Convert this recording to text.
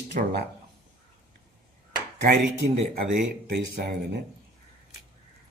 ഇഷ്ടമുള്ള കരിക്കിന്റെ അതേ ടേസ്റ്റാണ് ഇതിന്.